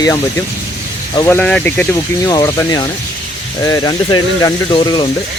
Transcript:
ചെയ്യാൻ പറ്റും. അതുപോലെ തന്നെ ടിക്കറ്റ് ബുക്കിങ്ങും അവിടെ തന്നെയാണ്. രണ്ട് സൈഡിലും രണ്ട് ഡോറുകളുണ്ട്.